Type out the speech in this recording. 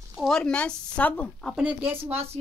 और मैं सब अपने देशवासियों।